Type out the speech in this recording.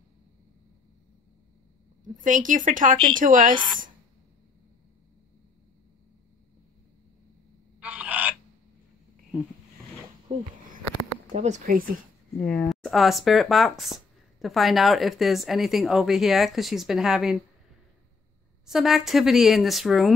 Thank you for talking to us. Ooh, that was crazy. Yeah. Spirit box to find out if there's anything over here, because she's been having some activity in this room.